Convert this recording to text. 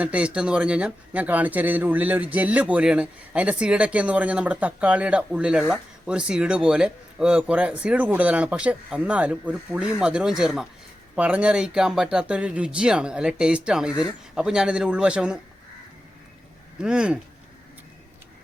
Taste എന്ന് പറഞ്ഞു കഴിഞ്ഞാൽ ഞാൻ കാണിച്ചു തരാം. ഇതിന്റെ ഉള്ളിലൊരു ജെല്ല് പോലെയാണ്. അതിന്റെ സീഡൊക്കെ എന്ന് പറഞ്ഞാൽ നമ്മുടെ തക്കാളിയുടെ ഉള്ളിലുള്ള ഒരു സീഡ് പോലെ, കുറേ സീഡ് കൂടുതലാണ്. പക്ഷേ എന്നാലും ഒരു പുളിയും മധുരവും ചേർന്ന പറഞ്ഞറിയിക്കാൻ പറ്റാത്തൊരു രുചിയാണ്, അല്ലെ ടേസ്റ്റാണ് ഇതിന്. അപ്പോൾ ഞാനിതിന്റെ ഉൾവശം ഒന്ന്.